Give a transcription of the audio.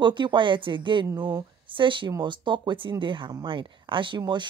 Go keep quiet again, no. Say she must talk wetin dey her mind and she must.